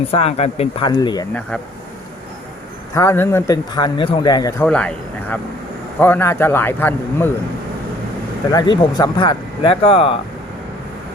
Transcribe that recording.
สร้างกันเป็นพันเหรียญนะครับ ถ้าเนื้อเงินเป็นพันเนื้อทองแดงจะเท่าไหร่นะครับ ก็น่าจะหลายพันถึงหมื่น แต่หลังที่ผมสัมผัสและก็